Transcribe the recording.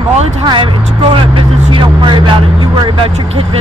All the time. It's grown-up business. You don't worry about it. You worry about your kid business.